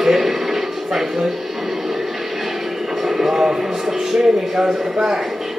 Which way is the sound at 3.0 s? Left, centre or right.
Centre.